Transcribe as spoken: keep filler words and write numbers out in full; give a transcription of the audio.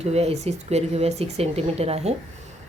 घेऊया, ए C square घेऊया, six centimetre आहे.